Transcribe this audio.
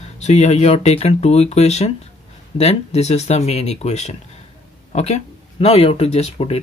So you have taken two equations, then this is the main equation. Okay, now you have to just put it.